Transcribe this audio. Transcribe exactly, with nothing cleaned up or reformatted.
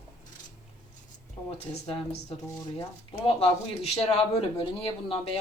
Domateslerimizi de doğruya. Domatlar bu yıl işleri ha böyle böyle. Niye bundan beyaz?